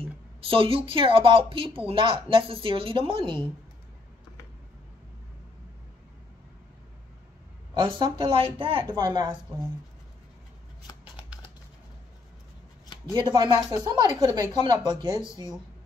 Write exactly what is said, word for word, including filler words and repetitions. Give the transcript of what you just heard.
So you care about people, not necessarily the money. Or something like that, Divine Masculine. Yeah, Divine Masculine. Somebody could have been coming up against you.